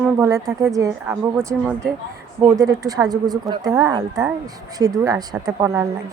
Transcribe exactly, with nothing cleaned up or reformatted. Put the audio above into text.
বলে থাকে যে অম্বুবাচীর মধ্যে বউদের একটু সাজুগুজু করতে হয়, আলতা, সিঁদুর আর সাথে পলার লাগে।